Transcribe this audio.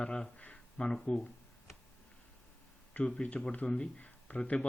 మనకు చూపించబడుతుంది. ప్రతిభ.